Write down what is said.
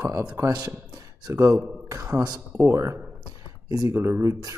of the question. So go cos R is equal to root